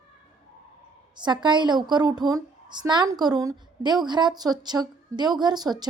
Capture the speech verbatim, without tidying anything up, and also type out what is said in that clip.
सकाळी लवकर उठून स्नान करून देवघरात स्वच्छ देवघर स्वच्छ.